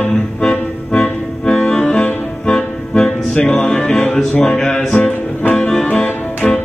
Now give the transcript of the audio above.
You can sing along if you know this one, guys.